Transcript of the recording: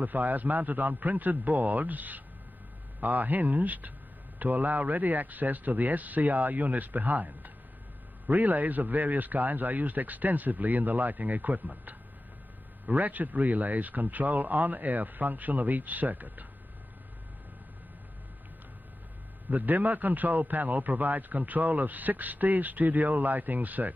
Amplifiers mounted on printed boards are hinged to allow ready access to the SCR units behind. Relays of various kinds are used extensively in the lighting equipment. Ratchet relays control on-air function of each circuit. The dimmer control panel provides control of 60 studio lighting circuits.